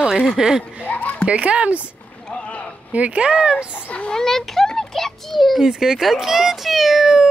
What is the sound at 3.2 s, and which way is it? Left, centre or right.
Speech, right.